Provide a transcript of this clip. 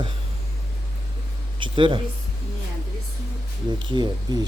Чотири? Ні, 2 сутки. Які більше?